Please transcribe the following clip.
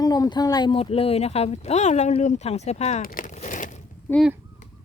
นมทั้งไรหมดเลยนะคะอ๋อเราลืมถังเสื้อผ้า